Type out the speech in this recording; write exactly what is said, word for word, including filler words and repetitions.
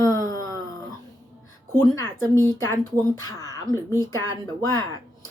คุณอาจจะมีการทวงถามหรือมีการแบบว่า